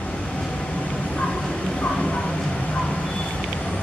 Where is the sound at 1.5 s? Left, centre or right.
Left.